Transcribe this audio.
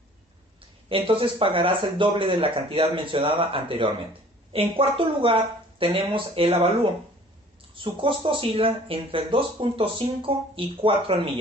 Entonces pagarás el doble de la cantidad mencionada anteriormente. En cuarto lugar tenemos el avalúo. Su costo oscila entre el 2.5 y 4 al millar.